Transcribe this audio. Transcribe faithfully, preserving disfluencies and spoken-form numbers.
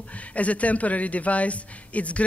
As a temporary device, it's great.